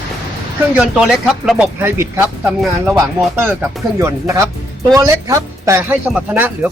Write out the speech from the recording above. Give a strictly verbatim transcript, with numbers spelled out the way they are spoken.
เครื่องยนต์ตัวเล็กครับ ระบบไฮบริดครับทำงานระหว่างมอเตอร์กับเครื่องยนต์นะครับ ตัวเล็กครับ แต่ให้สมรรถนะเหลือ